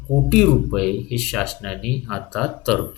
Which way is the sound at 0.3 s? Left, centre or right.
Centre.